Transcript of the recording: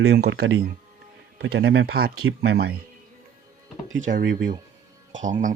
ลืมกดกระดิ่ง เพื่อจะได้ไม่พลาดคลิปใหม่ๆ ที่จะรีวิว ของต่าง